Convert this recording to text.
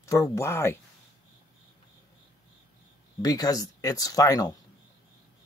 For why? Because it's final.